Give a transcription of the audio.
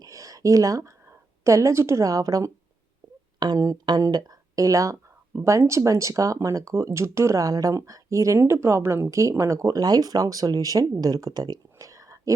ఇలా తెల్ల జుట్టు రావడం అండ్ ఇలా బంచ్ బంచ్గా మనకు జుట్టు రాలడం, ఈ రెండు ప్రాబ్లంకి మనకు life long solution దొరుకుతుంది.